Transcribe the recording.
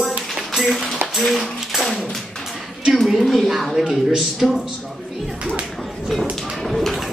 1, 2, 3, 4. Doing the alligator stomp. Stomp your feet. 1, 2, 3.